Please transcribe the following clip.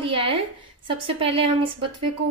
लिया है। सबसे पहले हम इस बथुए को